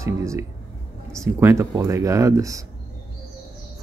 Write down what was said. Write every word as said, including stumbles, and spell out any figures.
Assim dizer, cinquenta polegadas.